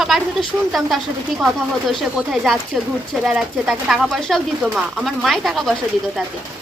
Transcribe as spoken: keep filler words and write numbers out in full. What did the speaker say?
বাড়িতে তো শুনতাম তার সাথে কি কথা হতো, সে কোথায় যাচ্ছে, ঘুরছে, বেড়াচ্ছে, তাকে টাকা পয়সাও দিত মা, আমার মাই টাকা পয়সা দিত তাকে।